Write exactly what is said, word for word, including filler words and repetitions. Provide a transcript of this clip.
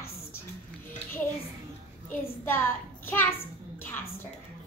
His is the cast caster.